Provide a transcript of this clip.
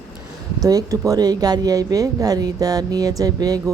তো একটু পরে এই গাড়ি আইবে, গাড়িটা নিয়ে যাইবে।